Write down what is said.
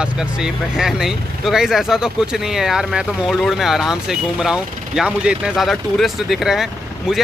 खासकर सेफ है नहीं। तो गाइस ऐसा तो कुछ नहीं है यार, मैं तो मॉल रोड में आराम से घूम रहा हूँ। यहाँ मुझे इतने ज़्यादा टूरिस्ट दिख रहे हैं, मुझे।